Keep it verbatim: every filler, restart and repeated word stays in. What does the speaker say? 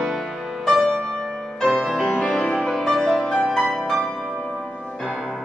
(no speech)